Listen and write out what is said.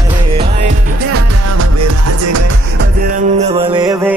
अयोध्या राम विराज गए, बजरंग बले।